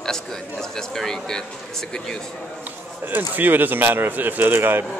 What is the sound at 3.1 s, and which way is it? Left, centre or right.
Speech, right.